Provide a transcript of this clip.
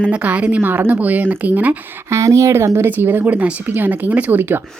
എന്ന കാര്യം നീ മറന്നുപോയോ എന്നൊക്കെ ഇങ്ങനെ നീയായിട്ട് നന്ദുവിന്റെ ജീവിതം കൂടി നശിപ്പിക്കുമോ എന്നൊക്കെ ഇങ്ങനെ ചോദിക്കുക.